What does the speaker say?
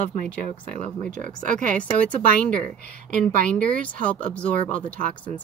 Love my jokes. I love my jokes. Okay, so it's a binder, and binders help absorb all the toxins.